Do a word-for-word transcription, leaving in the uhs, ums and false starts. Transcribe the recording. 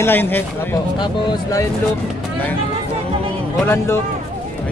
Lionhead. Opo. Tapos Lion Loop, Lion. Holland Loop.